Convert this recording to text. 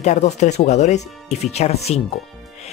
Quitar 2, 3 jugadores y fichar 5.